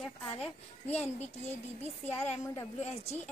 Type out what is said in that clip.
F R F V N B T A D B C R M O W S G.